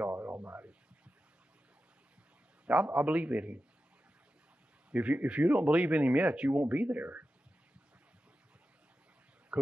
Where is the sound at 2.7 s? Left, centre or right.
Right.